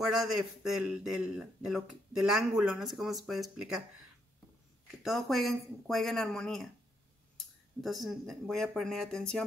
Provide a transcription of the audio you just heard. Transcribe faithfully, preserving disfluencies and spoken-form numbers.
Fuera de, del, del, de lo que, del ángulo, no sé cómo se puede explicar. Que todo juegue en, juegue en armonía. Entonces voy a poner atención.